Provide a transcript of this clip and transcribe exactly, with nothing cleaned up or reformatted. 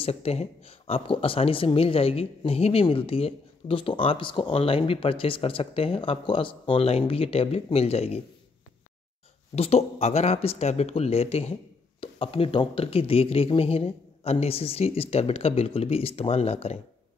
सकते हैं, आपको आसानी से मिल जाएगी। नहीं भी मिलती है तो दोस्तों आप इसको ऑनलाइन भी परचेज़ कर सकते हैं, आपको ऑनलाइन भी ये टैबलेट मिल जाएगी। दोस्तों अगर आप इस टैबलेट को लेते हैं तो अपने डॉक्टर की देख रेख में ही रहें, अननेसेसरी इस टैबलेट का बिल्कुल भी इस्तेमाल ना करें।